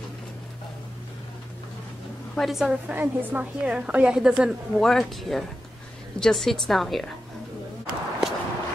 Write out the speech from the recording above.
What is our friend? He's not here. Oh yeah, he doesn't work here. He just sits down here.